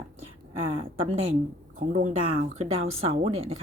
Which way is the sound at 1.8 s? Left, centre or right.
Right.